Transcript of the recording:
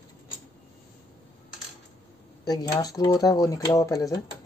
एक यहाँ स्क्रू होता है वो निकला हुआ पहले से।